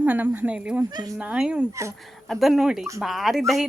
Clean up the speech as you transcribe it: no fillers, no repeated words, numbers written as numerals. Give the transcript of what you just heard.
ನಮ್ಮ ಮನೆಯಲ್ಲಿ ಒಂದು ನಾಯಿ ಉಂಟು, ಅದನ್ನು ನೋಡಿ ಭಾರಿ ಧೈರ್ಯ.